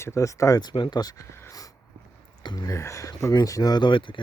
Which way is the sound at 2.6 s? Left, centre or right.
Left.